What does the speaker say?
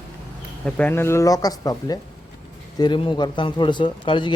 या पॅनलला लॉक असतं आपले, ते रिमूव्ह करताना थोडंसं काळजी.